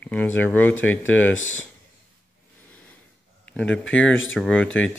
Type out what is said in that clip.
As I rotate this, it appears to rotate